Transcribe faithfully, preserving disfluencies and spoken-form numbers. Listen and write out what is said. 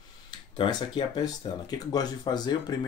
Então essa aqui é a pestana. O que que eu gosto de fazer? Eu primeiro